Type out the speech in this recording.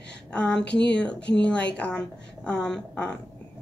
Can you like,